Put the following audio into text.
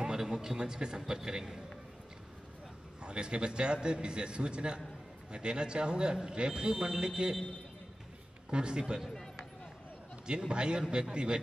हमारे मुख्य मंच पे संपर्क करेंगे। और इसके पश्चात विशेष सूचना मैं देना चाहूँगा, रेफरी मंडली के कुर्सी पर जिन भाई और व्यक्ति बैठे।